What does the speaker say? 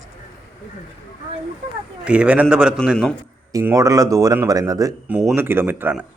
തിരുവനന്തപുരത്തു നിന്നും ഇങ്ങോട്ടുള്ള ദൂരം എന്ന് പറയുന്നത് 3 കിലോമീറ്ററാണ്.